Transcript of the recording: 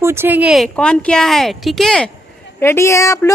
पूछेंगे कौन क्या है, ठीक है? रेडी है आप लोग?